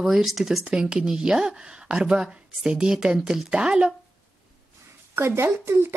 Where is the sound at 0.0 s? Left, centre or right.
Centre.